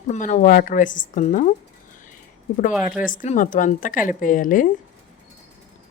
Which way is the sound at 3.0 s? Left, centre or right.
Left.